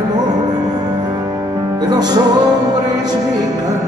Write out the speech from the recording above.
De los hombres mi.